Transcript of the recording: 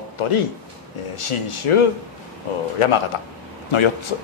取、信州、山形の4つ。